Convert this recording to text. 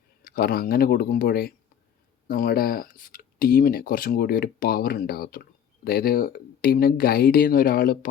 കാരണം അങ്ങനെ കൊടുക്കുമ്പോഴേ നമ്മുടെ ടീമിന് കുറച്ചും കൂടി ഒരു പവർ ഉണ്ടാകത്തുള്ളൂ. അതായത് ടീമിനെ ഗൈഡ് ചെയ്യുന്ന ഒരാൾ.